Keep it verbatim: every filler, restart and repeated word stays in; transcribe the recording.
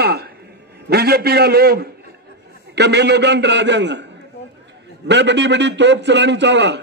BJP का लोग क्या मैं लोगों डरा देंगा, मैं बड़ी बड़ी तोप चलानी चाहा।